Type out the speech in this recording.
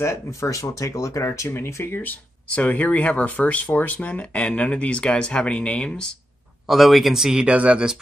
And first we'll take a look at our two minifigures. So here we have our first Forestman, and none of these guys have any names. Although we can see he does have this